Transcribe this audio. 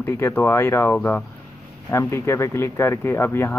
MTK तो आ ही रहा होगा। MTK पे क्लिक करके अब यहाँ।